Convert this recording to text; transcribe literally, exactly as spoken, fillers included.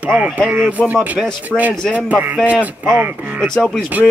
Oh, hanging with my best friends and my fam. Oh, it's always real.